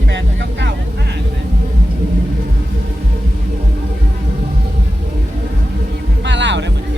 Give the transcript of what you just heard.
89965 เลย มาเล่าได้เหมือน